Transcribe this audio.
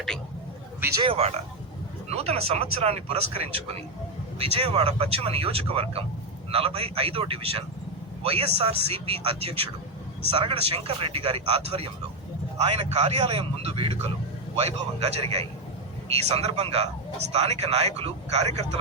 విజయవాడ నూతన సంవత్సరాన్ని పురస్కరించుకుని విజయవాడ పశ్చిమ నియోజకవర్గం 45వ డివిజన్ వైఎస్ఆర్సీపీ అధ్యక్షుడు సరగడ శంకర్ రెడ్డి గారి ఆధ్వర్యంలో ఆయన కార్యాలయం ముందు వేడుకలు వైభవంగా జరిగాయి. ఈ సందర్భంగా స్థానిక నాయకులు, కార్యకర్తల.